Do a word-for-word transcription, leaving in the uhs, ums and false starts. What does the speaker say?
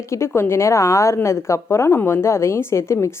கலக்கிட்டு கொஞ்சம் நேரம் ஆறுனதுக்கப்புறம் நம்ம வந்து அதையும் சேர்த்து மிக்ஸ்.